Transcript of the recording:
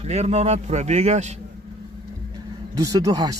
Лер дорад, пробегаш 208.